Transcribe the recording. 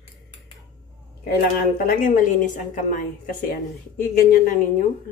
Kailangan palagi malinis ang kamay kasi ano, i-ganyan lang ninyo.